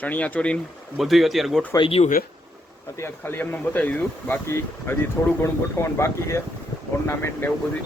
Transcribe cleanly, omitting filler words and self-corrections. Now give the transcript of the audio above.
ચણિયા ચોરીનું બધું અત્યારે ગોઠવાઈ ગયું છે. અત્યારે ખાલી એમને બતાવી દીધું, બાકી હજી થોડું ઘણું ગોઠવવાનું બાકી છે, ઓર્નામેન્ટ ને એવું બધું.